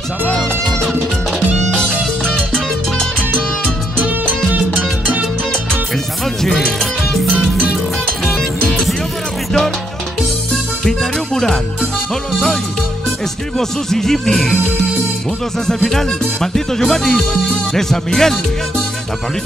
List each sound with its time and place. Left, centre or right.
1.8 s music: centre
6.4 s music: centre
10.5 s music: centre
13.6 s speech: centre
15.6 s speech: centre